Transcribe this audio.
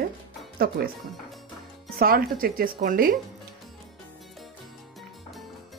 తక్కువ వేసుకోండి. Salt check చేసుకోండి.